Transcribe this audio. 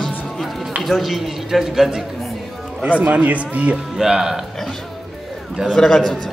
Ita chigadzika. Yes man, yes beer. Yeah. Asi rakadzidza.